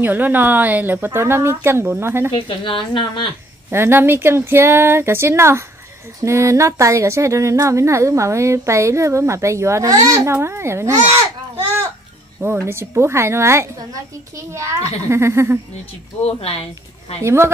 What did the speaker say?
Nhiều luôn nó là bắt đầu nó mi căng bố nó hết nó mi căng thia cái xin nó nó tay cái xe đó nó mới nó ư mà mới bay luôn mà bay vô đó nó á vậy nó ô nó chỉ bú hai nó đấy. Nó chỉ bú lại.你莫。